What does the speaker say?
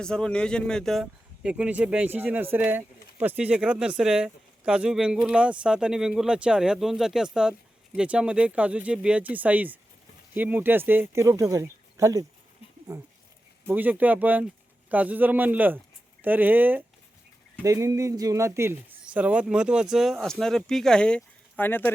सर्व नियोजन मिळतं. 1982ची नर्सरी आहे, 35 एकरात नर्सरी आहे. काजू वेंगुर्ला 7 आणि वेंगुर्ला 4 ह्या दोन जाती असतात, ज्याच्यामध्ये काजूची बियाची साईज ही मोठी असते. ती रोप ठेव खाली खाली. हां, बघू शकतो आपण. काजू जर म्हणलं तर हे दैनंदिन जीवनातील सर्वात महत्त्वाचं असणारं पीक आहे आणि आता.